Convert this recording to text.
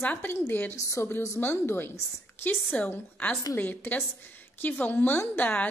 Aprender sobre os mandões, que são as letras que vão mandar